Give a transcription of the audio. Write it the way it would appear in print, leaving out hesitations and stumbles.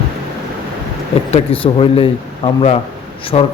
একটা কিছু হইলেই আমরা সরকার।